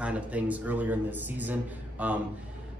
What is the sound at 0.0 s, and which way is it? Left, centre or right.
A man's voice, centre.